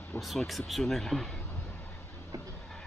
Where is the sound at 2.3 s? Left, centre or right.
Right.